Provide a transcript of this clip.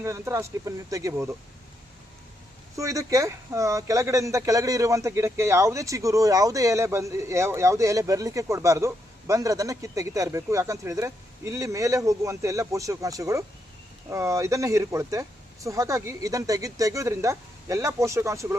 ನಂತರ ಆ ಸ್ಟ್ರಿಪ್ಪನ್ನು ನೀವು ತೆಗಿಬೋದು. ಸೊ ಇದಕ್ಕೆ ಕೆಳಗಡೆಯಿಂದ ಕೆಳಗಡೆ ಇರುವಂಥ ಗಿಡಕ್ಕೆ ಯಾವುದೇ ಚಿಗುರು, ಯಾವುದೇ ಎಲೆ ಬರಲಿಕ್ಕೆ ಕೊಡಬಾರ್ದು. ಬಂದರೆ ಅದನ್ನು ಕಿತ್ತು ತೆಗಿತಾ ಇರಬೇಕು. ಯಾಕಂತ ಹೇಳಿದರೆ ಇಲ್ಲಿ ಮೇಲೆ ಹೋಗುವಂಥ ಎಲ್ಲ ಪೋಷಕಾಂಶಗಳು ಇದನ್ನೇ ಹೀರಿಕೊಳ್ಳುತ್ತೆ. ಸೊ ಹಾಗಾಗಿ ಇದನ್ನು ತೆಗೆಯೋದ್ರಿಂದ ಎಲ್ಲ ಪೋಷಕಾಂಶಗಳು.